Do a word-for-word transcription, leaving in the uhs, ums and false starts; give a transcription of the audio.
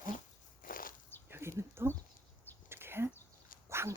어? 여기는 또 이렇게 광.